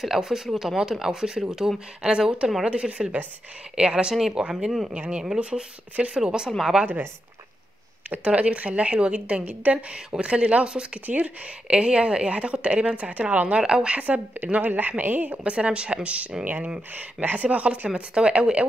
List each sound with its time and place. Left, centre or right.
0.0 s a woman's voice: centre
4.8 s a woman's voice: right
8.2 s a woman's voice: right
11.1 s speech: right
11.6 s a woman's voice: right
13.6 s a woman's voice: right
13.9 s speech: right
14.6 s a woman's voice: right
15.4 s speech: right
16.9 s a woman's voice: right